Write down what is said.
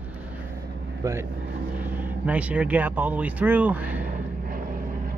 But nice air gap all the way through.